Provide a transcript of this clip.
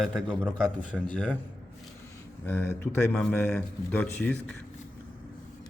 Tego brokatu wszędzie. Tutaj mamy docisk.